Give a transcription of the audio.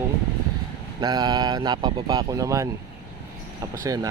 Na napababa ko naman. Tapos yun,